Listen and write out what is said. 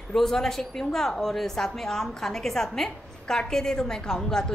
रोज़ वाला शेक पीऊँगा और साथ में आम खाने के साथ में काट के दे तो मैं खाऊंगा। तो।